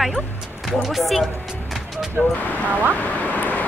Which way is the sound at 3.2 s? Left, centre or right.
Left.